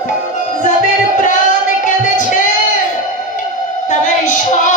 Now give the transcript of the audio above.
যাদের প্রাণ কেঁদেছে তারাই।